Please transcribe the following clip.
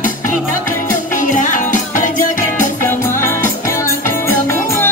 Kita bergembira, berjoget bersama, hilangkan semua.